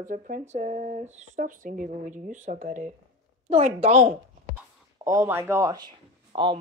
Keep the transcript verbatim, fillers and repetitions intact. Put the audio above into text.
A princess. Stop singing, Luigi. You suck at it. No, I don't. Oh my gosh. Oh.